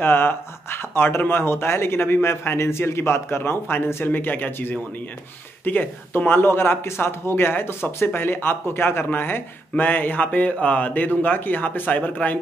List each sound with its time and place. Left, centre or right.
0.0 s speech: left